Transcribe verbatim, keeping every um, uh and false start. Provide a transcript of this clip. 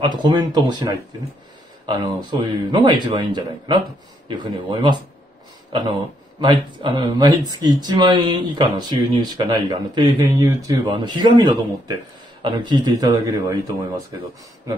あとコメントもしないっていうね。あの、そういうのが一番いいんじゃないかなというふうに思います。あの、毎、あの、毎月いちまんえん以下の収入しかない、あの、底辺 YouTuber のひがみだと思って、あの、聞いていただければいいと思いますけど、なん